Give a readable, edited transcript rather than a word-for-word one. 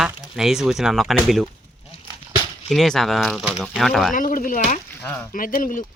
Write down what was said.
Nice వచ్చి నన్ను ఒక్కనే బిలువు, తినేసి చూద్దాం, ఏమంటావా? నన్ను కూడా పిలువా? మా ఇద్దరిని పిలువు.